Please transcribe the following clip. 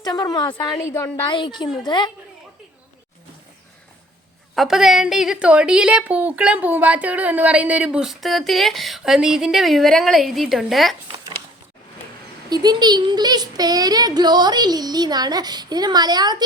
September മാസമാണ് ഇതുണ്ടായിരിക്കുന്നത്. അപ്പോൾ വേണ്ട, ഇത് തൊടിയിലെ പൂക്കളും പൂമ്പാറ്റകളും എന്ന് പറയുന്ന ഒരു പുസ്തകത്തിൽ ഇതിന്റെ വിവരങ്ങൾ എഴുതിയിട്ടുണ്ട്. ഇതിന്റെ ഇംഗ്ലീഷ് പേര് ഗ്ലോറി ലില്ലി എന്നാണ്. ഇതിന് മലയാളത്തിൽ